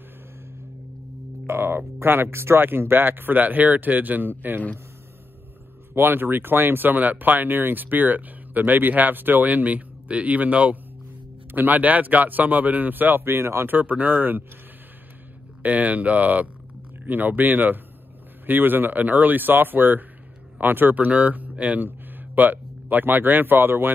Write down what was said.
kind of striking back for that heritage and wanting to reclaim some of that pioneering spirit that maybe have still in me, even though, and my dad's got some of it in himself, being an entrepreneur and you know, he was an early software entrepreneur, but like my grandfather went